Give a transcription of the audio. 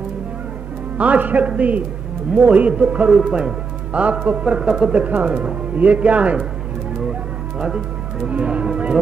आशक्ति मोही दुख रूप है, आपको प्रत्यक्ष दिखाऊंगा। ये क्या है? हाँ जी।